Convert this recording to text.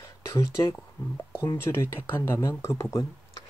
둘째 공주를 택한다면 그 복은?